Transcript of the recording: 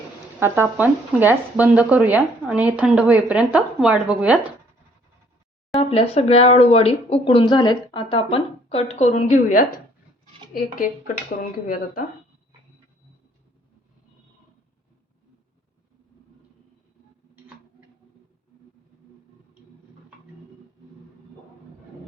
आता आपण गॅस बंद करूया आणि हे थंड होईपर्यंत वाट बघूयात. आपल्या सगळ्या अळूवडी उकडून झाल्यात. आता आपण कट करून घेऊयात, एक एक कट करून घेऊयात आता.